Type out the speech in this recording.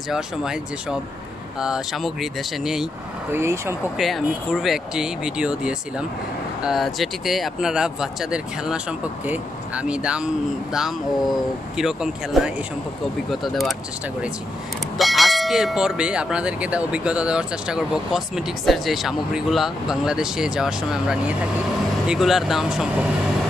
যাওয়ার সময় যেসব সামগ্রী দেশে নেই, তো এই সম্পর্কে আমি পূর্বে একটি ভিডিও দিয়েছিলাম, যেটিতে আপনারা বাচ্চাদের খেলনা সম্পর্কে আমি দাম ও কীরকম খেলনা এই সম্পর্কে অভিজ্ঞতা দেওয়ার চেষ্টা করেছি। তো আজকের পর্বে আপনাদেরকে অভিজ্ঞতা দেওয়ার চেষ্টা করব কসমেটিক্সের যে সামগ্রীগুলো বাংলাদেশে যাওয়ার সময় আমরা নিয়ে থাকি এগুলার দাম সম্পর্কে।